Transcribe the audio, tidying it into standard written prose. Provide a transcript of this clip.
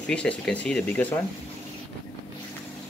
Fish, as you can see, the biggest one.